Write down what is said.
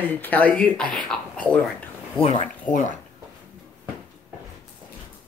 To tell you, hold on, hold on, hold on.